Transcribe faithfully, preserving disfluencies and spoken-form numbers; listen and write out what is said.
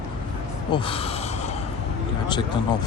Of. Gerçekten of.